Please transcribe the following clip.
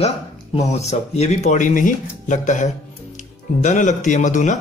महोत्सव, ये भी पौड़ी में ही लगता है। दन लगती है मधुना।